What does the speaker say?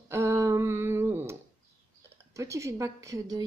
Petit feedback de